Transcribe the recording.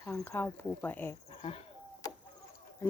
ทางเข้าภูป่าแอกนะคะ